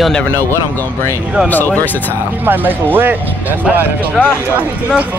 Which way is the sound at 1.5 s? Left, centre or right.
Left.